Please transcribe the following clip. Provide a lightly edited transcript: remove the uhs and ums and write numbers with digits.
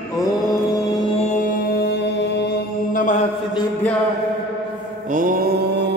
ॐ नमः सिद्धेभ्यः। ॐ।